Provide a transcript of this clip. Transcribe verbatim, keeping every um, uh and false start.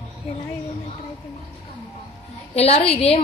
எல்லாரும் இதே மாதிரி ட்ரை பண்ணி. எல்லாரும் இதே.